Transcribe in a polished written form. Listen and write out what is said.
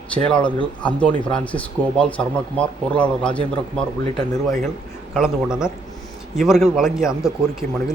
செயலாளர்கள் அந்தோணி பிரான்சிஸ், கோபால், சரவணகுமார், பொருளாளர் ராஜேந்திரகுமார் உள்ளிட்ட நிர்வாகிகள் கலந்து கொண்டனர். இவர்கள் வழங்கிய அந்த கோரிக்கை மனுவில்.